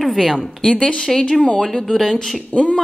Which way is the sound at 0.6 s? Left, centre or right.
Left.